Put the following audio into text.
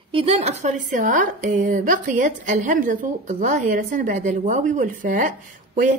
إذن أطفال الصغار، بقيت الهمزة ظاهرة بعد الواو والفاء.